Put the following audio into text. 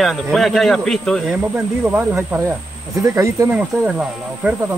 Puede que haya visto. Hemos vendido varios ahí para allá. Así de que ahí tienen ustedes la oferta también.